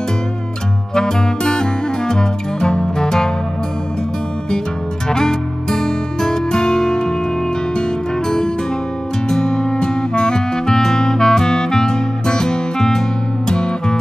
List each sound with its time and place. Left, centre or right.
0.9 s music: centre
5.1 s music: centre
9.3 s music: centre